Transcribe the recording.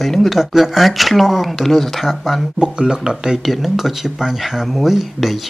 ហ្នឹងគឺថាវាអាចឆ្លងទៅលើស្ថាប័នបុគ្គលិកដទៃទៀតហ្នឹងក៏ជាបញ្ហាមួយដែល។